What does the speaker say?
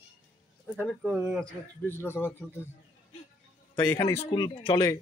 এখানে আজকে ছুটি ছিল, সবাই খেলতে। তো এখানে স্কুল চলে?